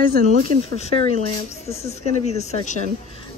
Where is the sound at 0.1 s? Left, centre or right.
Right.